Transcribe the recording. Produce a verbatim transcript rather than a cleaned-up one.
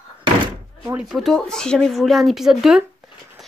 Bon les potos, si jamais vous voulez un épisode deux,